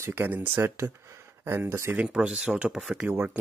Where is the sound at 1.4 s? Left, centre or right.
Right.